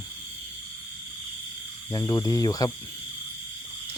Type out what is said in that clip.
ยังดูดีอยู่ครับ